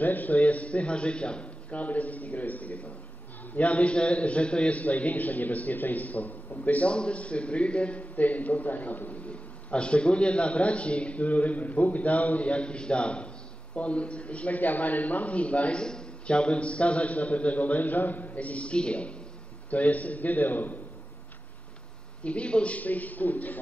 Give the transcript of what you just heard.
Rzecz to jest pycha życia. Ich glaube, das ist die größte Gefahr. Ja myślę, że to jest największe niebezpieczeństwo. Und besonders für Brüder, denen Gott eine Gabe gegeben. A szczególnie dla braci, którym Bóg dał jakiś dar. Und ich möchte auf einen Mann hinweisen, Chciałbym wskazać na pewnego męża, es ist Gideon. To jest Gedeon. Die Bibel spricht gut.